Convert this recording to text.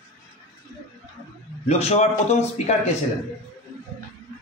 লোকসভার প্রথম স্পিকার কে ছিলেন?